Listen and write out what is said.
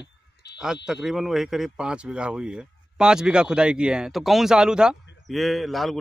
आज तकरीबन वही करीब 5 बीघा हुई है। 5 बीघा खुदाई किए हैं। तो कौन सा आलू था? ये लाल।